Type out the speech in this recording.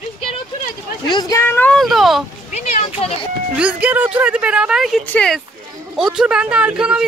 Rüzgar otur hadi. Rüzgar ne oldu? Beni yan tarafa. Rüzgar otur hadi, beraber gideceğiz. Otur, ben de arkana.